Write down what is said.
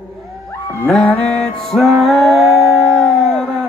And it's sad.